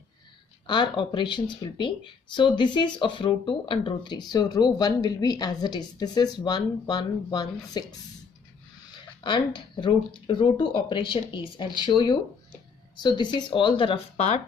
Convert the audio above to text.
Our operations will be, so this is of row 2 and row 3. So row 1 will be as it is. This is 1 1 1 6, and row 2 operation is, I'll show you. So this is all the rough part.